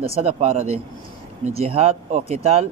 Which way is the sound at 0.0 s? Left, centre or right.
Right.